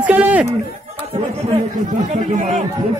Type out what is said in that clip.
1 से लेकर 10 तक हमारे।